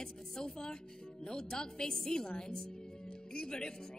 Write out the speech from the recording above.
But so far, no dog-faced sea lions. Even if